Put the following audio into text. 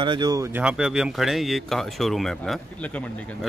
हमारा जो जहाँ पे अभी हम खड़े हैं ये शोरूम है अपना लक्कड़ मंडी के अंदर।